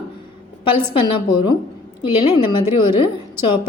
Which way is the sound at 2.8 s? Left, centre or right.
Centre.